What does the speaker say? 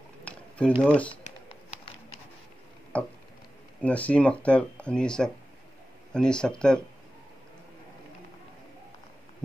Firdaus, Naseem Akhtar, Anees Akhtar.